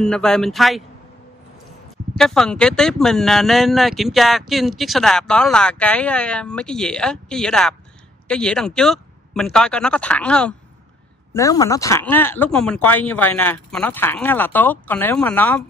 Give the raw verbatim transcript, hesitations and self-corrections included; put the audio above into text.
Về mình thay. Cái phần kế tiếp mình nên kiểm tra trên chiếc xe đạp đó là cái mấy cái dĩa, cái dĩa đạp, cái dĩa đằng trước, mình coi coi nó có thẳng không. Nếu mà nó thẳng á, lúc mà mình quay như vậy nè, mà nó thẳng á là tốt. Còn nếu mà nó.